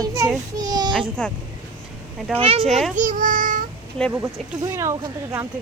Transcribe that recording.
হচ্ছে, আচ্ছা থাক, এটা হচ্ছে লেবু গাছ। একটু ধুই না ওখান থেকে, ড্রাম থেকে।